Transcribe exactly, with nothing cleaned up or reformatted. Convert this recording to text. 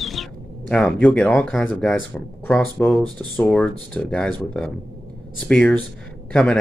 Um, you'll get all kinds of guys from crossbows to swords to guys with um, spears coming.